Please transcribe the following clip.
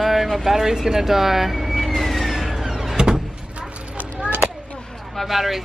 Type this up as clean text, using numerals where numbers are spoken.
My battery's going to die. My battery's